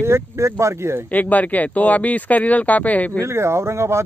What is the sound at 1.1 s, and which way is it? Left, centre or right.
Speech, left.